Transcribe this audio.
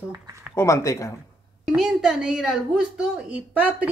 O manteca. Pimienta negra al gusto y paprika.